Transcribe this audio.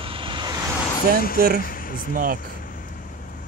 Центр, знак.